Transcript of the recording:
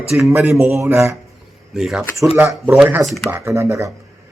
จริงไม่ได้โม้นะฮะ นี่ครับ ชุดละ150 บาทเท่านั้นนะครับ